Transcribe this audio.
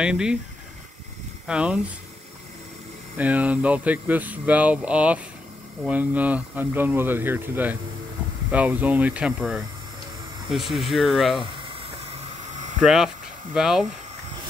90 pounds, and I'll take this valve off when I'm done with it here today. Valve is only temporary. This is your draft valve.